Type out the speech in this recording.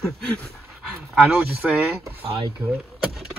I know what you're saying. I could.